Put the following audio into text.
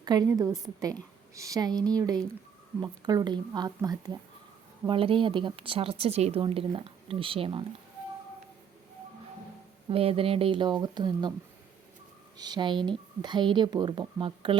കഴിഞ്ഞ ദിവസത്തെ ഷൈനിയുടെയും മക്കളുടെയും ആത്മഹത്യ വളരെയധികം ചർച്ച ചെയ്തുകൊണ്ടിരുന്ന ഒരു വിഷയമാണ്. വേദനയുടെ ഈ ലോകത്തു നിന്നും ഷൈനി ധൈര്യപൂർവ്വം മക്കളെ.